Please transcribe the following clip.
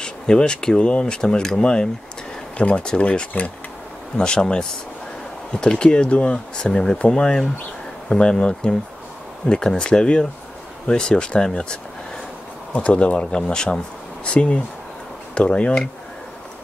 יבש כי הוא לא משתמש במים. כלומר, תראו, יש לי נשם S איטלקי ידוע, שמים לי פה מים, ומים לא נותנים להיכנס לאוויר, ו-CO2 יוצא. אותו דבר גם נשם סיני, אותו רעיון.